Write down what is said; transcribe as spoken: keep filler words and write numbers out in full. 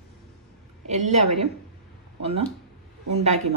എല്ലാവരും ഒന്ന് ഉണ്ടാക്കി.